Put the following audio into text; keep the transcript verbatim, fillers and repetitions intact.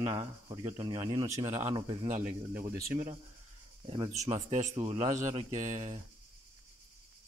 Χωριό των Ιωαννίνων, σήμερα Άνω Πεδινά λέγονται σήμερα, με τους μαθητές του Λάζαρο και.